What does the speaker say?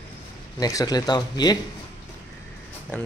Next रख लेता हूँ ये। एंड।